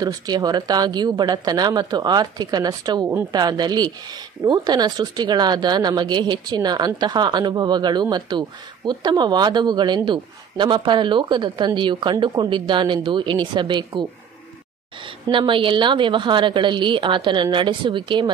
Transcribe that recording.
ದೃಷ್ಟಿಯ ಹೊರತಾಗಿಯೂ ಬಡತನ ಮತ್ತು ಆರ್ಥಿಕ ನಷ್ಟವು ಉಂಟಾದಲ್ಲಿ ನೂತನ ಸೃಷ್ಟಿಗಳಾದ ನಮಗೆ ಹೆಚ್ಚಿನ ಅಂತಹ ಅನುಭವಗಳು ಮತ್ತು ಉತ್ತಮವಾದವುಗಳೆಂದು ನಮ್ಮ ಪರಲೋಕದ ತಂದೆಯು ಕಂಡುಕೊಂಡಿದ್ದಾನೆಂದು ಎಣಿಸಬೇಕು. ನಮ್ಮ ಎಲ್ಲ ವ್ಯವಹಾರಗಳಲ್ಲಿ ಆತನ ನಡೆಸುವಿಕೆ.